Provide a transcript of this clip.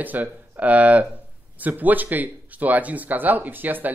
Цепочкой, что один сказал, и все остальные.